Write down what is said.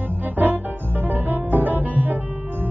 (no speech)